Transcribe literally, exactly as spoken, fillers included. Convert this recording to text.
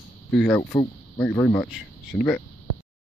Be helpful. Thank you very much. See you in a bit.